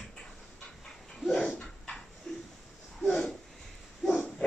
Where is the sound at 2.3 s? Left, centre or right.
Centre.